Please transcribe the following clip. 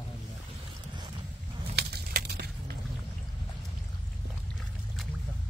(no speech)